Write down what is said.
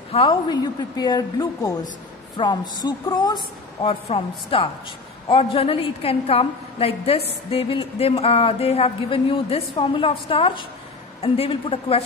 How will you prepare glucose? From sucrose or from starch? Or generally it can come like this. They have given you this formula of starch and they will put a question.